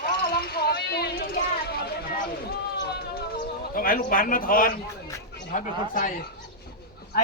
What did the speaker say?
ลองถอดดูนี่ย่าถอดยังไง ต้องให้ลูกบานมาถอน ลูกบานเป็นคนใส่